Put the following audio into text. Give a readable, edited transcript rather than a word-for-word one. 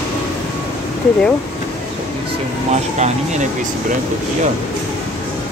Entendeu? Só tem que ser mais carninha, né? Com esse branco aqui, ó.